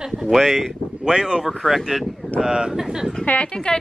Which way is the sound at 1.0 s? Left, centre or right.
Centre.